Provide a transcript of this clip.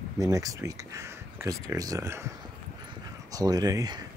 I mean next week, because there's a holiday.